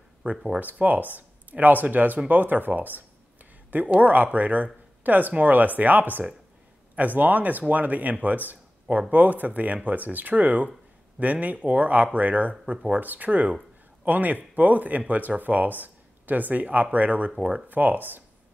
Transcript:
reports false. It also does when both are false. The OR operator does more or less the opposite. As long as one of the inputs, or both of the inputs, is true, then the OR operator reports true. Only if both inputs are false does the operator report false.